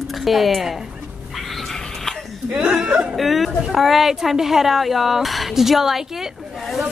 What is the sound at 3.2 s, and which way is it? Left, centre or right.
A woman's voice, centre.